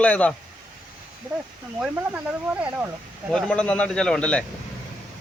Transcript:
ഏതാ? ഇവിടെ മോരുമ്പള്ളം നല്ലതുപോലെ ഇലവുള്ളൂ. മോരുമ്പള്ളം നന്നായിട്ട് ചിലവുണ്ടല്ലേ?